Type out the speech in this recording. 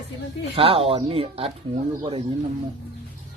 ขาอ่อนนี่อัดหูอยู่บ่ได้ยินนำหมู่